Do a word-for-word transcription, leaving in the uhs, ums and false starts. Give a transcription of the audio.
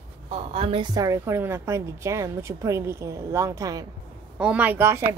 Oh, I'm gonna start recording when I find the gem, which will probably be a long time. Oh my gosh, I